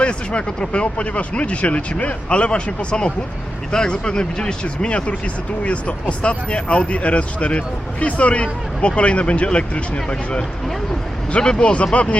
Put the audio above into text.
Jesteśmy jako Trofeo, ponieważ my dzisiaj lecimy, ale właśnie po samochód. I tak jak zapewne widzieliście z miniaturki z tytułu, jest to ostatnie Audi RS4 w historii, bo kolejne będzie elektrycznie, także żeby było zabawniej.